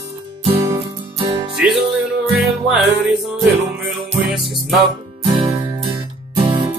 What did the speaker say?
She's a little red wine, he's a little bit of whiskey smoker.